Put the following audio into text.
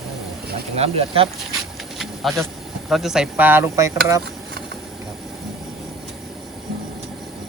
หลังจากน้ำเดือดครับ เราจะใส่ปลาลงไปครับ